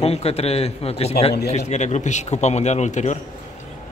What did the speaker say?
Către câștigarea grupei și Cupa Mondială ulterior?